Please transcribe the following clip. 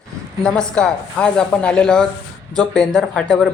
नमस्कार, आज आपण आलेलो आहोत जो पेंधर फाट्यावर.